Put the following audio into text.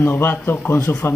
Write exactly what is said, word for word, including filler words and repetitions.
Novato con su familia.